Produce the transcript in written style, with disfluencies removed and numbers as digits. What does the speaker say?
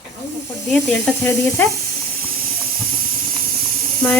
উপর দিয়ে তেলটা ছেড়ে দিয়েছে। মানে।